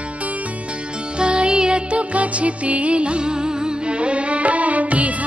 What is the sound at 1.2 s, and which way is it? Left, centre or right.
Music, right.